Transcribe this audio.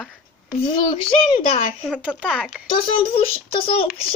W dwóch rzędach. No to tak. To są.